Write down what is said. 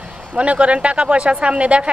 মনে করেন টাকা পয়সা সামনে দেখা।